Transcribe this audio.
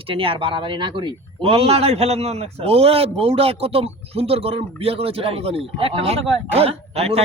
নিয়ে আর বাড়াবাড়ি না করি। গল্লাটাই ফেলেন না। বউটা কত সুন্দর ঘরের বিয়ে করেছে আমরা জানি। একটা কথা কয়। এই,